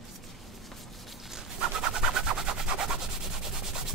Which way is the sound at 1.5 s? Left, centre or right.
Right.